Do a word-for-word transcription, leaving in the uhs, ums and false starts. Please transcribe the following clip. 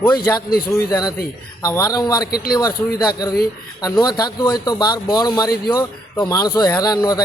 કોઈ જાતની સુવિધા નથી. આ વારંવાર કેટલી વાર સુવિધા કરવી? આ ન થતું હોય તો બહાર બોર્ડ મારી દો તો માણસો હેરાન ન થાય.